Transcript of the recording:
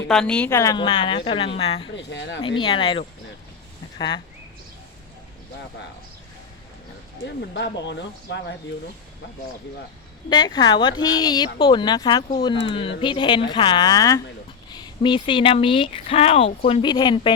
ตอนนี้กำลังมานะกำลังมา ไม่ได้แชร์นะ ไม่มีอะไรหลูก นะคะ บ้าเปล่าเนี่ยมันบ้าบอเนาะบ้าไปดิวเนาะบ้าบอพี่ว่า ได้ข่าวว่าที่ญี่ปุ่นนะคะ คุณพี่เทนขา ไม่รู้ มีซีนามิเข้าคุณพี่เทนเป็น